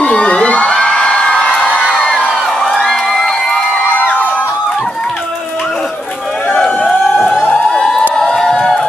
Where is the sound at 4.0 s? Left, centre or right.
Left.